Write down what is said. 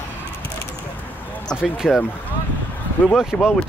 I think we're working well with